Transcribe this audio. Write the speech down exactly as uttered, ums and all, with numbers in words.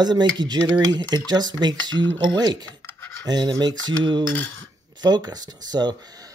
Doesn't make you jittery. It just makes you awake and it makes you focused. So.